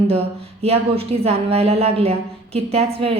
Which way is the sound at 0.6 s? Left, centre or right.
Right.